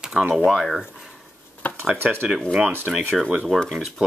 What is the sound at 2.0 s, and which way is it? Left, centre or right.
Speech, right.